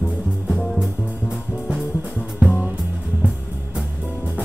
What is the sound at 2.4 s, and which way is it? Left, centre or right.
Music, right.